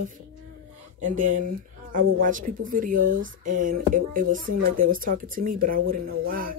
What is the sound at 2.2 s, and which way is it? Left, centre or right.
Speech, right.